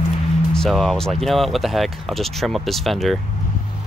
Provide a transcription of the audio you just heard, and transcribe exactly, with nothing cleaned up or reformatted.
So I was like, you know what, what the heck, I'll just trim up this fender.